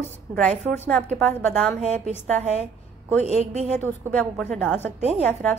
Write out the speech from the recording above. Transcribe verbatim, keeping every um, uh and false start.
Dry fruits में आपके पास बादाम है, पिस्ता है, कोई एक भी है तो उसको भी आप ऊपर से डाल सकते हैं, या फिर आप।